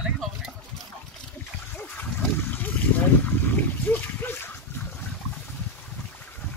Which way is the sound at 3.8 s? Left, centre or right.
Left.